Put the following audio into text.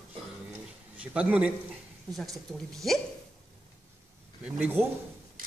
J'ai pas de monnaie. Nous acceptons les billets. Même les gros?